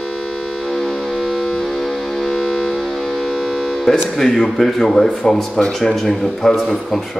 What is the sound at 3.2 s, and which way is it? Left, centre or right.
Civil defense siren, centre.